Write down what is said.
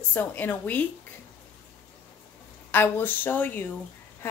So in a week, I will show you.